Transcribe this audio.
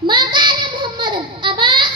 मा काना मुहम्मदन अबा।